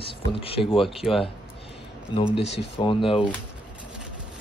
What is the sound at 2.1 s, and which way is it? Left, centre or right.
Speech, centre.